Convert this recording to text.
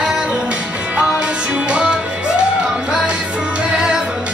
All that you want is I'm ready forever.